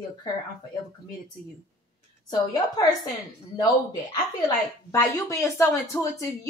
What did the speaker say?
Care I'm forever committed to you. So your person know that. I feel like by you being so intuitive,